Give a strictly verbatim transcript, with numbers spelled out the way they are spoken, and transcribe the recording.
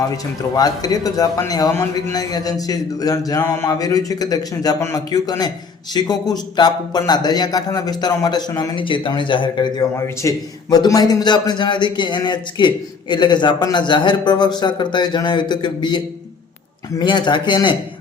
આવી છે. મિત્રો, વાત કરીએ તો જાપાનની હવામાન વિજ્ઞાન એજન્સીએ જણાવવામાં આવી રહ્યું છે કે દક્ષિણ જાપાનમાં ક્યુક અને શિકોકુ ટાપુ પરના દરિયાકાંઠાના વિસ્તારો માટે સુનામીની ચેતવણી જાહેર કરી દેવામાં આવી છે. વધુ માહિતી મુજબ આપણે જણાવી દઈએ કે એનએચકે એટલે કે જાપાનના જાહેર પ્રવક્તાકર્તાએ જણાવ્યું હતું કે બી મિયાઝાકી અને